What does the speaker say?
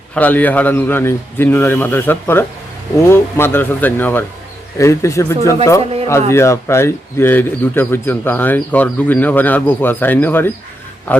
হাড়ালিয়া হাড়া নুরানি জিন্নুরানি মাদ্রাসাত পড়ে, ও মাদ্রাসাত যাই না পারে। এই সে পর্যন্ত আজিয়া প্রায় 2টা পর্যন্ত আঁই ঘর ঢুকি ন ফারি, আঁর বউ ফোয়া চাই ন ফারি।